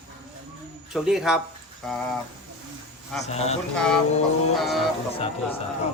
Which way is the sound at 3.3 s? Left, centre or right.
Centre.